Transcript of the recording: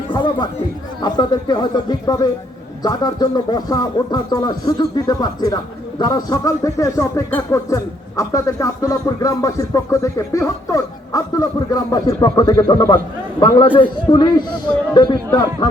ক্ষমা প্রার্থী, আপনাদেরকে হয়তো ঠিকভাবে জাগার জন্য বসা ওঠা চলার সুযোগ দিতে পারছি না। যারা সকাল থেকে এসে অপেক্ষা করছেন, আপনাদেরকে আব্দুল্লাহপুর গ্রামবাসীর পক্ষ থেকে, বৃহত্তর আব্দুল্লাহপুর গ্রামবাসীর পক্ষ থেকে ধন্যবাদ। বাংলাদেশ পুলিশ দেবিদ্বার।